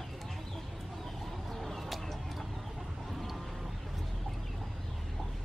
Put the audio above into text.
(no speech)